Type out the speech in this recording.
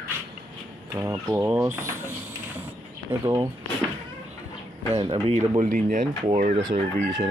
Tapos, ito. Yan, available din yan for reservation.